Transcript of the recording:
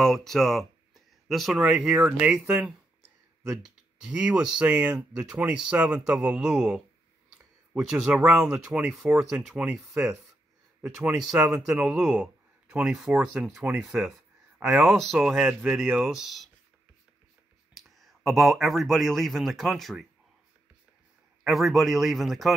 About this one right here, Nathan, he was saying the 27th of Elul, which is around the 24th and 25th. The 27th in Elul, 24th and 25th. I also had videos about everybody leaving the country. Everybody leaving the country.